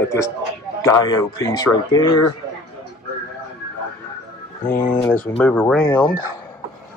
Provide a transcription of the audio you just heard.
Got this Dio piece right there. And as we move around,